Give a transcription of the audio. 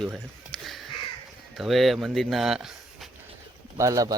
છે. તો હવે મંદિરના બહારના.